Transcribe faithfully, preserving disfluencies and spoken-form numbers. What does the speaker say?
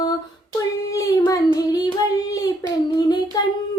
പുള്ളി മൺമിഴി വള്ളി പെണ്ണിനെ കണ്ടു.